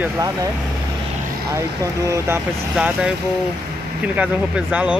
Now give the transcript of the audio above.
Lá, né? Aí quando eu dar uma pesquisada eu vou... Aqui no caso eu vou pesar logo.